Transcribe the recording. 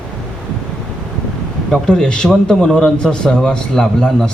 Doctor Yashwant मनोहरांचा सहवास लाभला.